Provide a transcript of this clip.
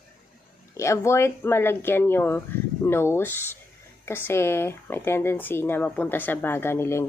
I-avoid malagyan yung nose kasi may tendency na mapunta sa baga nila yung